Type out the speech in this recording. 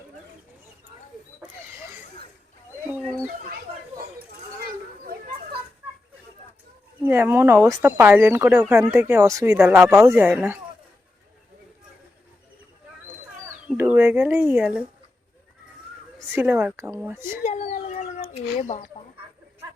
যেমন অবস্থা, পাইলেন করে ওখান থেকে অসুবিধা, লাভাও যায় না, ডুবে গেলেই গেল। সিলভার কাপ মাছ। এ বাবা।